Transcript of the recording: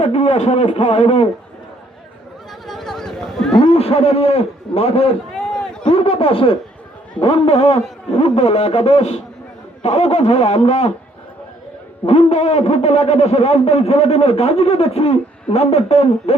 ক্রীড়া সংস্থা এবং ব্লু সাদা নিয়ে মাঠের পূর্ব পাশে গুনবহা ফুটবল একাদশ তারকা ঝোলা। আমরা গুনবহা ফুটবল একাদশের রাজবাড়ী জেলা টিমের গাজীকে দেখছি, নাম্বার 10।